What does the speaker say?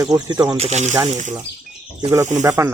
করছি তখন থেকে আমি জানি এগুলা কোনো ব্যাপার না।